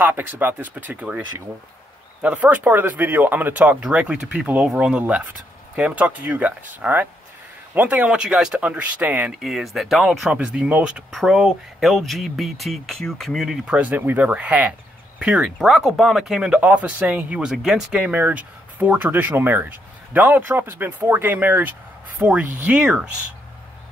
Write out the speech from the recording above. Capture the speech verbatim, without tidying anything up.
Topics about this particular issue. Now, the first part of this video, I'm gonna talk directly to people over on the left. Okay, I'm gonna talk to you guys, all right? One thing I want you guys to understand is that Donald Trump is the most pro-L G B T Q community president we've ever had, period. Barack Obama came into office saying he was against gay marriage, for traditional marriage. Donald Trump has been for gay marriage for years.